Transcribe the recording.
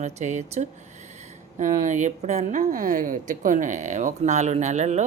చేయొచ్చు. ఎప్పుడన్నా కొన్ని ఒక 4 నెలల్లో.